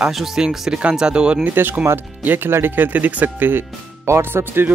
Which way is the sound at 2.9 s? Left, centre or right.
Right.